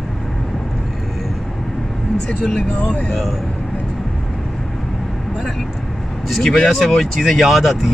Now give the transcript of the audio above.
उनसे जो लगाव है, जिसकी वजह से वो चीज़ें याद आती हैं।